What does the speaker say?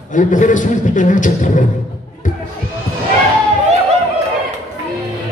A lo mejor es su última lucha, cabrón.